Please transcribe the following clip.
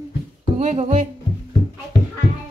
Kugui, kugui.